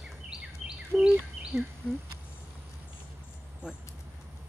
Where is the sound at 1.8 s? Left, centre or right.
Left.